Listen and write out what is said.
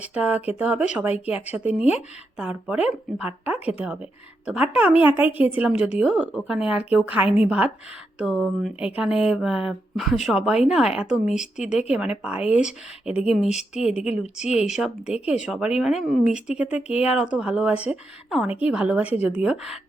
পায়েসটা খেতে হবে সবাইকে একসাথে নিয়ে, তারপরে ভাতটা খেতে হবে। তো ভাতটা আমি একাই খেয়েছিলাম যদিও, ওখানে আর কেউ খায়নি ভাত। তো এখানে সবাই না এত মিষ্টি দেখে, মানে পায়েস, এদিকে মিষ্টি, এদিকে লুচি, এইসব দেখে সবারই মানে মিষ্টি খেতে কে আর অত ভালোবাসে না, অনেকেই ভালোবাসে যদিও।